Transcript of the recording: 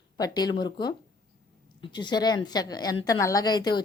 పట్టీలు మురుకు. చూసారా ఎంత నల్లగా అయితే.